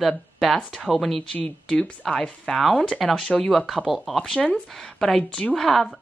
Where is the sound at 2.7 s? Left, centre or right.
Left.